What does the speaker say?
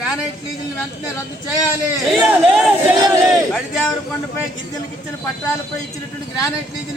Granite లీజులను వెంటనే రద్దు చేయాలి. బడిదేవరకొండపై గిరిజనులకు ఇచ్చిన పట్టాలపై ఇచ్చినటువంటి గ్రానైట్ లీజుని.